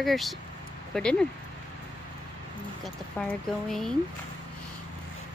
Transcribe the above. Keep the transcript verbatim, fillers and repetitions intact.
Burgers for dinner. We've got the fire going.